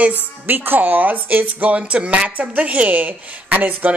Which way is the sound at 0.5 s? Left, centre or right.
Right.